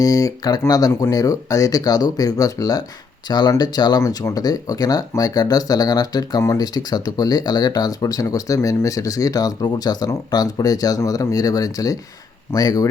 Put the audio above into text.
కడక్నాథ్ అనుకున్నారు, అదైతే కాదు, పెరుగు క్రాస్ పిల్ల. చాలా అంటే చాలా మంచిగా ఉంటుంది. ఓకేనా? మా యొక్క address Telangana state, Khammam district, Sathupalli. అలాగే ట్రాన్స్పోర్టేషన్కి వస్తే మెయిన్ మెయిన్ సిటీస్కి ట్రాన్స్పోర్ట్ కూడా చేస్తాను. ట్రాన్స్పోర్ట్ ఛార్జ్ మాత్రం మీరే భరించాలి. మా యొక్క.